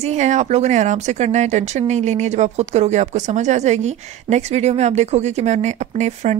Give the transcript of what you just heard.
है, आप लोगों ने आराम से करना है, टेंशन नहीं लेनी है। जब आप खुद करोगे आपको समझ आ जाएगी। नेक्स्ट वीडियो में आप देखोगे कि मैंने अपने फ्रंट।